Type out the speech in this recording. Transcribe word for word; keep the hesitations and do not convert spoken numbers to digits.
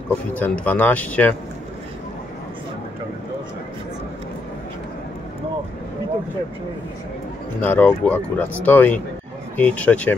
Koeficjent dwanaście. Na rogu akurat stoi. I trzecie.